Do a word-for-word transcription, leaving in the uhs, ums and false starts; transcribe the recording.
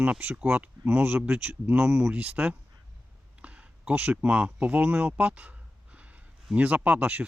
Na przykład może być dno muliste. Koszyk ma powolny opad, nie zapada się.